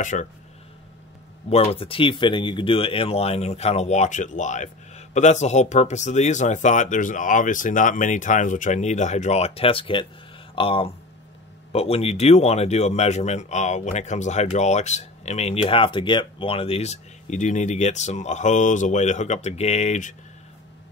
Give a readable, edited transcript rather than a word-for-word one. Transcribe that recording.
Pressure. Where with the T-fitting, you could do it inline and kind of watch it live. But that's the whole purpose of these, and I thought there's obviously not many times which I need a hydraulic test kit. But when you do want to do a measurement when it comes to hydraulics, I mean, you have to get one of these. You do need to get a hose, a way to hook up the gauge.